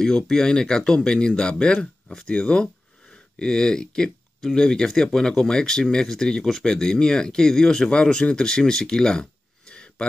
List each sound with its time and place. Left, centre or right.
0.0 s speech: centre